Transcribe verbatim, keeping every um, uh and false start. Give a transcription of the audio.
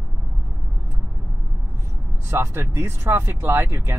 So after this traffic light, you can